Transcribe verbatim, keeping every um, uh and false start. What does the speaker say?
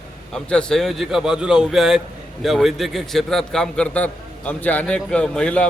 आमच्या संयोजिका बाजूला उभ्या आहेत, त्या वैद्यकीय क्षेत्रात काम करतात. आमच्या अनेक महिला.